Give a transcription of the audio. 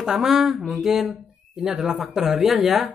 Pertama mungkin ini adalah faktor harian ya.